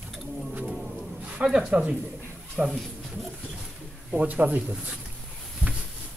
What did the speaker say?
はい、じゃあ近づいて、近づいて。ここ近づいて。